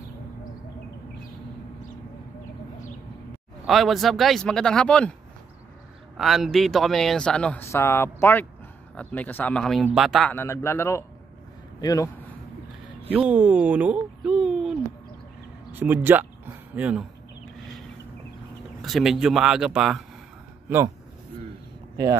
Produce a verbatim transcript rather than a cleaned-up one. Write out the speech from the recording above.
Okay, what's up guys? Magandang hapon. Andito kami ngayon sa ano, sa park at may kasama kaming bata na naglalaro. Ayun oh. Yun oh, yun. Si Mudja. Ayun oh. Kasi medyo maaga pa, no? Mm. Kaya